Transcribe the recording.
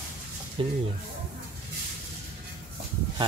Cái gì?